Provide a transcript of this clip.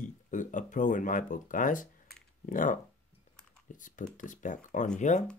A pro in my book, guys. Now, let's put this back on here.